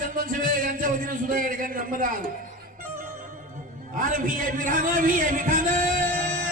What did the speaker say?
चंदन शिवे यांच्या वतीने सुद्धा या ठिकाणी धम्मदान. अरे VIP खाना, VIP खाना.